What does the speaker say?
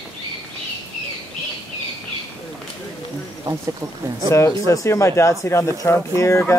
Bicycle. So see where my dad's seated on the trunk here, guys?